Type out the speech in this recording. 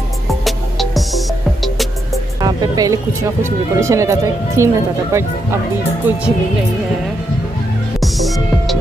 यहाँ पे पहले कुछ ना कुछ डेकोरेशन रहता था, एक थीम रहता था, बट अभी कुछ भी नहीं है।